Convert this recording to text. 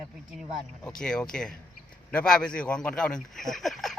ไปกินอยู่บ้านครับ โอเค โอเค เดี๋ยวพาไปซื้อของก่อนข้าวหนึ่ง